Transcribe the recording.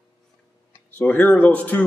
So here are those two